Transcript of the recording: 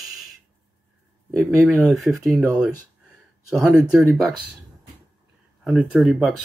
Maybe another $15. So 130 bucks. 130 bucks.